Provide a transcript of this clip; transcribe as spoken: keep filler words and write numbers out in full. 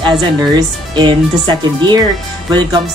As a nurse in the second year when it comes.